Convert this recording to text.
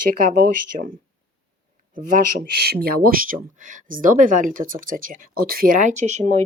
Ciekawością, waszą śmiałością zdobywali to, co chcecie. Otwierajcie się, moi